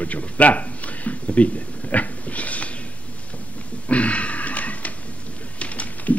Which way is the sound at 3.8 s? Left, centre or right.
Left.